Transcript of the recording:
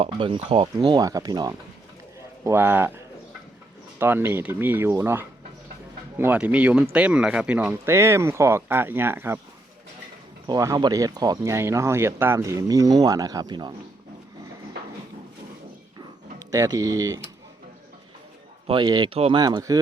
เบิ่งคอกงัวครับพี่น้อง ว่าตอนนี้ที่มีอยู่เนาะ งัวที่มีอยู่มันเต็มนะครับ พี่น้องเต็มคอกอะยะครับ เพราะว่าเฮาบ่ได้เฮ็ดคอกใหญ่เนาะเฮาเฮ็ดตามที่มีงัวนะครับ พี่น้อง แต่ที่พ่อเอกโทรมาเมื่อคืน